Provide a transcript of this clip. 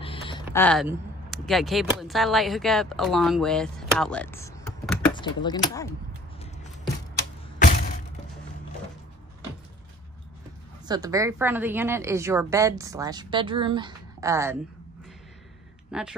Got cable and satellite hookup along with outlets. Let's take a look inside. So at the very front of the unit is your bed slash bedroom. Not sure